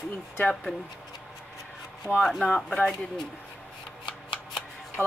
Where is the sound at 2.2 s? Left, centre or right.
Centre.